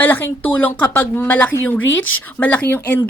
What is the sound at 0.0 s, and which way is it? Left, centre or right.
A woman's voice, left.